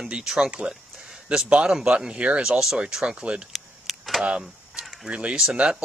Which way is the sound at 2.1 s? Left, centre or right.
Right.